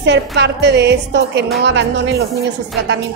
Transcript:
Ser parte de esto, que no abandonen los niños sus tratamientos.